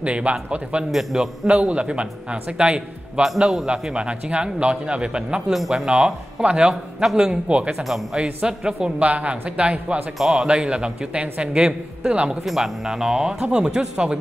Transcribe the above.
Để bạn có thể phân biệt được đâu là phiên bản hàng xách tay và đâu là phiên bản hàng chính hãng, đó chính là về phần nắp lưng của em nó. Các bạn thấy không? Nắp lưng của cái sản phẩm Asus ROG Phone 3 hàng xách tay, các bạn sẽ có ở đây là dòng chữ Tencent Game, tức là một cái phiên bản là nó thấp hơn một chút so với.